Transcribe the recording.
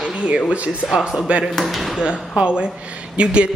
In here, which is also better than the hallway. You get